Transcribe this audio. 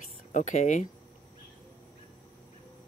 Okay?